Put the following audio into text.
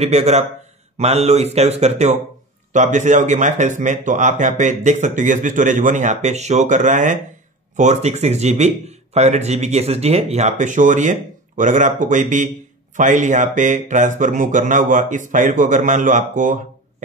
भी अगर आप मान लो इसका यूज करते हो तो आप जैसे जाओगे माई फाइल्स में तो आप यहाँ पे देख सकते हो USB storage 1 यहाँ पे शो कर रहा है, 466 GB 500 GB की SSD है यहाँ पे शो हो रही है। और अगर आपको कोई भी फाइल यहाँ पे ट्रांसफर मूव करना हुआ, इस फाइल को अगर मान लो आपको